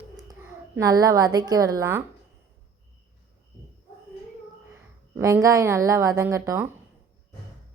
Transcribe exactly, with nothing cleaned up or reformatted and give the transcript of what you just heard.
நல்லா வதக்கி விடலாம். வெங்காயம் நல்லா வதங்கட்டும்.